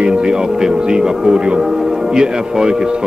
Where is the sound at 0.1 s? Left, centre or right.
Right.